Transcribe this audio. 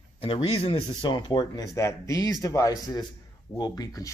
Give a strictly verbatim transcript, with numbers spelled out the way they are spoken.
And the reason this is so important is that these devices will be controlled.